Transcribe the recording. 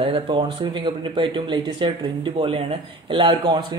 അതായത് ഇപ്പോൾ on screen finger print ഇപ്പോൾ ഏറ്റവും ലേറ്റസ്റ്റ് ആയ ട്രെൻഡ് പോലെയാണ്. എല്ലാവർക്കും ഓൺ സ്ക്രീൻ.